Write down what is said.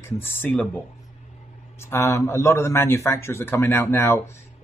Concealable. A lot of the manufacturers are coming out now.